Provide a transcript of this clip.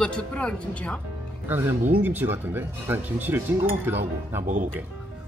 특별한 김치야? 약간 그냥 묵은 김치 같은데? 약간 김치를 찐 것 같기도 하고. 그냥 먹어볼게.